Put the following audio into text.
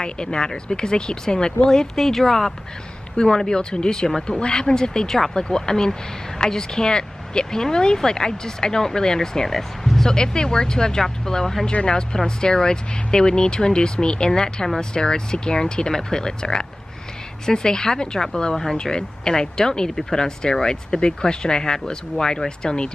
It matters, because they keep saying like, well, if they drop, we want to be able to induce you. I'm like, but what happens if they drop? Like, well, I mean, I just can't get pain relief? Like, I don't really understand this. So if they were to have dropped below 100 and I was put on steroids, they would need to induce me in that time on the steroids to guarantee that my platelets are up. Since they haven't dropped below 100 and I don't need to be put on steroids, the big question I had was, why do I still need to